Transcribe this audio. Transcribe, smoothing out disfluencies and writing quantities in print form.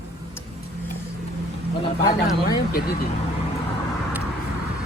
เอาน้ำปลาจำไหมเผ็ดที่สิ